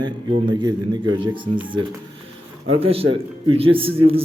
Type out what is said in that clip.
yoluna girdiğini göreceksinizdir. Arkadaşlar, ücretsiz yıldız